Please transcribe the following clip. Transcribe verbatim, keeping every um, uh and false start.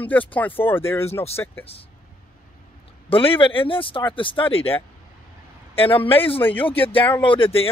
This point forward, there is no sickness. Believe it and then start to study that. And amazingly, you'll get downloaded the